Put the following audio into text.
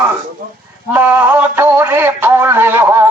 মধুরি ফুল।